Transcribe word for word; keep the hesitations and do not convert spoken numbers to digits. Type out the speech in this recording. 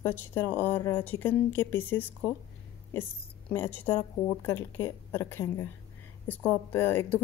अच्छी तरह और चिकन के पीसेस को इसमें अच्छी तरह कोट करके रखेंगे। इसको आप एक दो।